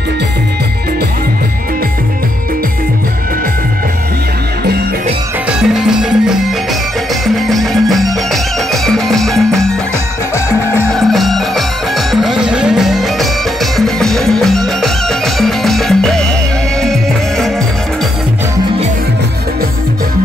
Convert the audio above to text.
(no speech)